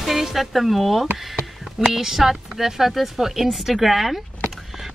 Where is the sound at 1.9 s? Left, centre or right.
Centre.